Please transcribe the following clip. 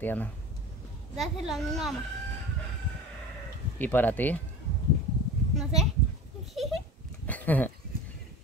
Tiana. Dáselo a mi mamá. ¿Y para ti? No sé.